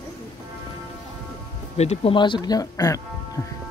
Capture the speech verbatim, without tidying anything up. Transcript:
Pwede pumasok niya.